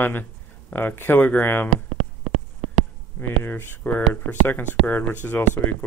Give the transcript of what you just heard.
Kilogram meter squared per second squared, which is also equal